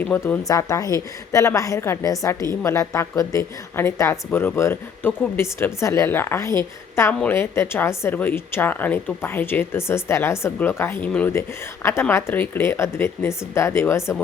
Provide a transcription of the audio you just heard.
मधून जात आहे, त्याला बाहेर काढण्यासाठी मला ताकद दे. आणि त्याचबरोबर तो खूप डिस्टर्ब झालेला आहे, त्यामुळे त्याच्या सर्व इच्छा आणि तो पाहिजे तसंच त्याला सगळं काही मिळू दे. आता मात्र इकडे अद्वैतने सुद्धा देवासमोर.